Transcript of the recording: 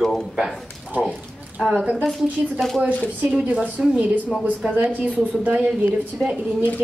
Go back home. Когда случится такое, что все люди во всем мире смогут сказать Иисусу: «Да, я верю в тебя» или «Нет, я